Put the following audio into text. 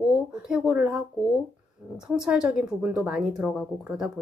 퇴고를 하고 성찰적인 부분도 많이 들어가고 그러다 보니까.